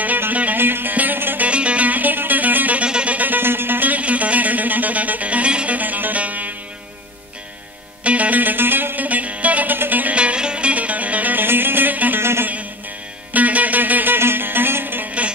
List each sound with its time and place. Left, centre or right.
0.3 s music: right
0.6 s music: right
1.5 s music: right
2.8 s music: right
3.2 s music: right
5.8 s music: right
8.0 s music: right
10.1 s music: right
11.4 s music: right
12.2 s music: right
13.3 s music: right
15.0 s music: right